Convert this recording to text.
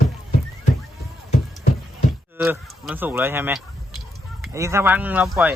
คือมันสุกแล้วใช่ไหม อีกสักพักนึงเราปล่อย